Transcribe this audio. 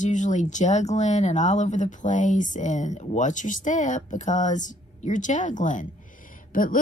Usually juggling and all over the place, and watch your step because you're juggling. But look.